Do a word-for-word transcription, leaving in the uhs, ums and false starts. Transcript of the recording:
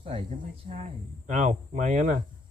ใส่จะไม่ใช่ อ้าวมางั้นน่ะ